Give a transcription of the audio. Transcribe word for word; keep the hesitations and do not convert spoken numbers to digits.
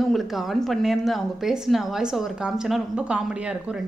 உங்களுக்கு ஆன் பண்ணேருந்து அவங்க பேசின வாய்ஸ் ஓவர் காமிச்சேன்னா ரொம்ப காமெடியாக இருக்கும். ரெண்டு.